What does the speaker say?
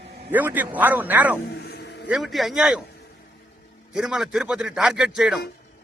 ఏమిటి ఘోరం నేరం? ఏమిటి అన్యాయం? తిరుమల తిరుపతిని టార్గెట్ చేయడం.